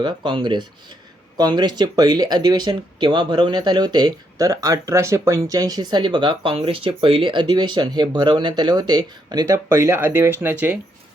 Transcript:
बघा काँग्रेसचे पहिले अधिवेशन केव्हा भरवण्यात आले होते? तर 1885 साली बघा काँग्रेसचे पहिले अधिवेशन हे भरवण्यात आले होते आणि त्या पहिल्या अधिवेशनाचे.